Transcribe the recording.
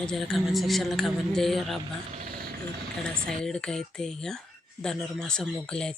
జర కమెంట్ సెక్షన్లో కమెంట్ చేయరబ్బా. ఇక్కడ సైడ్కి అయితే ఇక ధనుర్మాసం ముగ్గులు.